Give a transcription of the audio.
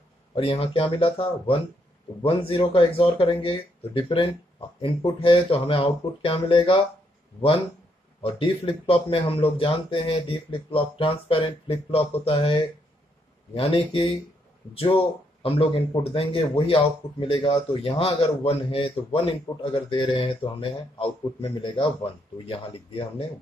और यहाँ क्या मिला था 1, तो 1 0 का XOR करेंगे तो डिफरेंट इनपुट है तो हमें आउटपुट क्या मिलेगा 1। और D flip flop में हम लोग जानते हैं D flip flop transparent flip flop होता है, यानी कि जो हम लोग इनपुट देंगे वही आउटपुट मिलेगा। तो यहाँ अगर 1 है तो 1 इनपुट अगर दे रहे हैं तो हमें आउटपुट में मिलेगा 1, तो यहाँ लिख दिया हमने।